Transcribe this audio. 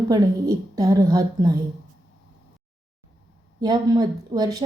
पूर्णपणे एकटा राहत नाही. या वर्षा.